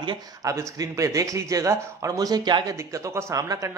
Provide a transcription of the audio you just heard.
आप स्क्रीन पे देख लीजिएगा। और मुझे क्या क्या दिक्कतों का सामना करना।